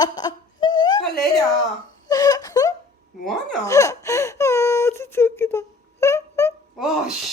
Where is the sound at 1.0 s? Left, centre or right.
Left.